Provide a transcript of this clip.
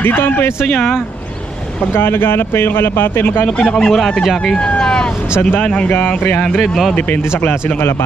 Dito ang pwesto niya, ha. Pagka naghanap kayo ng kalapate, magkano pinakamura, Ate Jackie? 100 hanggang 300, no? Depende sa klase ng kalapate.